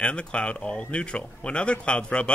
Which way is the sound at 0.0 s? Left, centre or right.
Centre.